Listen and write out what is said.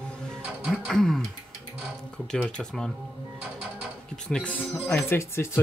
Guckt ihr euch das mal an. Gibt's nichts. 1,60 zur